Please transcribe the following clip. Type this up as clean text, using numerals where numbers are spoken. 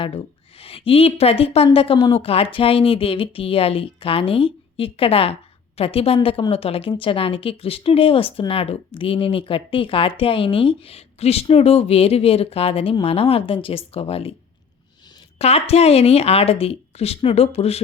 ఈ ప్రతిబంధకమును కాత్యాయని దేవి తీయాలి. కానీ ఇక్కడ ప్రతిబంధకమును తొలగించడానికి కృష్ణుడే వస్తున్నాడు. దీనిని కట్టి కాత్యాయని కృష్ణుడు వేరువేరు కాదని మనం అర్థం చేసుకోవాలి. కాత్యాయని ఆడది, కృష్ణుడు పురుషుడు.